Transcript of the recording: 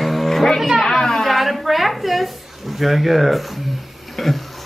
Great job. You gotta practice. We gotta get it.